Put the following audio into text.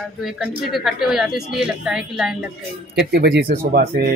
जो एक कैंडिडेट इकट्ठे हो जाते हैं, इसलिए लगता है कि लाइन लग गई। कितने बजे से सुबह से?